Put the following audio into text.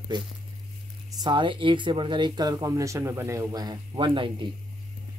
पे सारे एक से बढ़कर एक कलर कॉम्बिनेशन में बने हुए हैं। 190।